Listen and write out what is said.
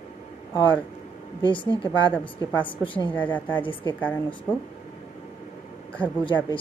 और बेचने के बाद अब उसके पास कुछ नहीं रह जाता है, जिसके कारण उसको खरबूजा बेच।